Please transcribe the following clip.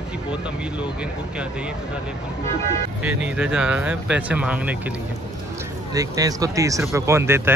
कि बहुत अमीर लोग हैं, इनको क्या चाहिए साले अपन को। ये नीरज आ रहा है पैसे मांगने के लिए, देखते हैं इसको 30 रुपये कौन देता है।